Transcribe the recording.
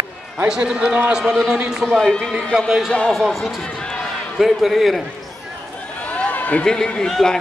Hij zet hem ernaast, maar er nog niet voorbij. Willy kan deze aanval goed prepareren. En Willy die blijft.